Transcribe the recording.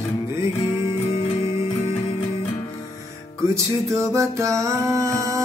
जिंदगी कुछ तो बता।